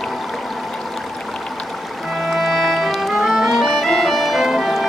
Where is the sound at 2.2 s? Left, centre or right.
Centre.